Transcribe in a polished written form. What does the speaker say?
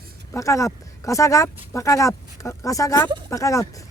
পাকা গাব, কাঁচা গাব, পাকা গাব, কাঁচা গাব, পাকা গাব।